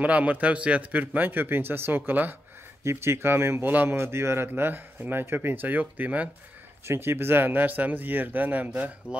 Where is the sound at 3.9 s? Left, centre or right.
Right.